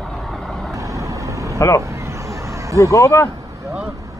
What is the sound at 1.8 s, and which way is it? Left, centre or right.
Vehicle, right.